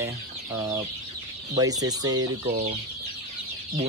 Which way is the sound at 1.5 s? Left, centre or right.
Centre.